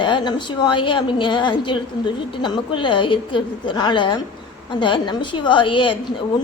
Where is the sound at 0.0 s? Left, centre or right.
Centre.